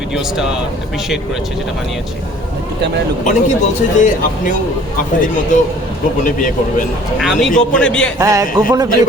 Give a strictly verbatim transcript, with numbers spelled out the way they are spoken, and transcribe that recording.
ভিডিওসটা appreciate করেছে যেটা বানিয়েছি। অনেকেই বলছে যে আপনিও আফ্রিদির মতো গোপনে বিয়ে করবেন। আমি গোপনে বিয়ে? হ্যাঁ, গোপনে বিয়ে।